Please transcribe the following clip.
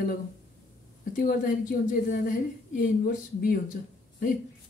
लगाउँ। त्यो गर्दाखेरि के हुन्छ, यता जाँदाखेरि ए इन्भर्स बी हुन्छ है।